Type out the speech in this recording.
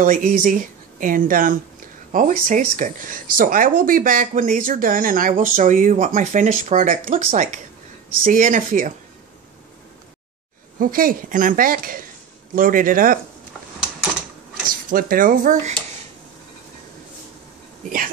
Really easy and always tastes good. So I will be back when these are done and I will show you what my finished product looks like. See you in a few. Okay, and I'm back. Loaded it up. Let's flip it over. Yeah,